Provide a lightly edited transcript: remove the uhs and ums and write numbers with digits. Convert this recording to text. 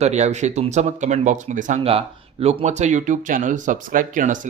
तर याविषयी तुमचं मत कमेंट बॉक्समध्ये सांगा. लोकमतचं YouTube channel subscribe केलं नसेल.